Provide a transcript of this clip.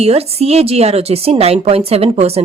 Year CAGR వచ్చేసి 9.7%.